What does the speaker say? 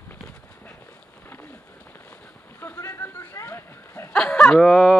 Ils sont tous les deux touchés. Non.